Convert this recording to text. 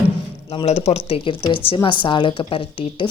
നമ്മളത് പുറത്തേക്ക് എടുത്ത് വെച്ച് മസാലയൊക്കെ പുരട്ടിയിട്ട്.